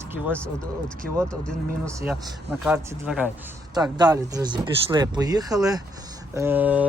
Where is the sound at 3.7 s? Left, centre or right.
Centre.